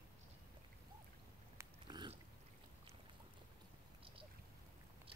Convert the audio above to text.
(no speech)